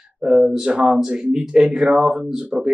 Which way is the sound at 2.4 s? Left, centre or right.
Right.